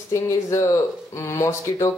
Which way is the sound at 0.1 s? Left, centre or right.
Left.